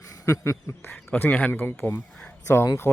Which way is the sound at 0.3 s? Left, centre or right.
Left.